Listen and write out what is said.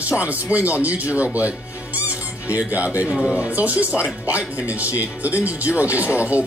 Trying to swing on Yujiro, but dear God, baby girl. So she started biting him and shit. So then Yujiro gives her a whole